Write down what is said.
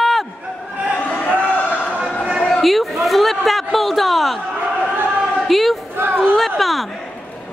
You flip that bulldog. You flip him.